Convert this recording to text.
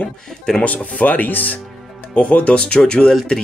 Tenemos Faris. Ojo, dos Choju del Tri.